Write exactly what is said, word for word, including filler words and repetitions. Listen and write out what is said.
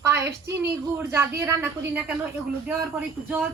পায়েস, চিনি, গুড় যা দিয়ে রান্না করি না কেন, এগুলো দেওয়ার পরে একটু জল।